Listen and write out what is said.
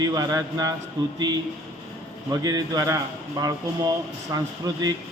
આરાધના, સ્તુતિ વગેરે દ્વારા બાળકોમાં સાંસ્કૃતિક.